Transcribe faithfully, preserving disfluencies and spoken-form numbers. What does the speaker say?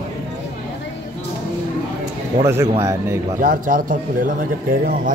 थोड़ा से घुमाया ने एक बार। यार चारों तरफ को ले लो, मैं जब कह रहा हूँ।